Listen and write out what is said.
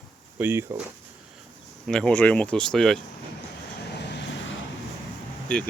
Поїхали. Не гоже йому тут стоять.